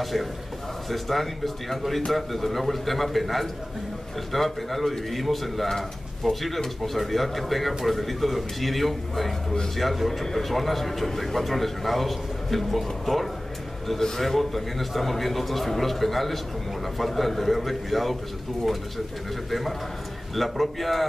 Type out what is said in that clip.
Hacer. Se están investigando ahorita, desde luego, el tema penal. El tema penal lo dividimos en la posible responsabilidad que tenga por el delito de homicidio imprudencial de 8 personas y 84 lesionados el conductor. Desde luego, también estamos viendo otras figuras penales como la falta del deber de cuidado que se tuvo en ese tema. La propia